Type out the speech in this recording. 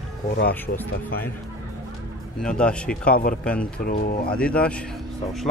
Orașul ăsta fain. Ne-au dat și cover pentru Adidas sau.